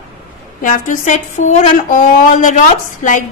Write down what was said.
You have to set 4 on all the rods like